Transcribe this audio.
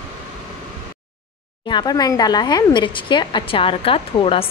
यहाँ पर मैंने डाला है मिर्च के अचार का थोड़ा।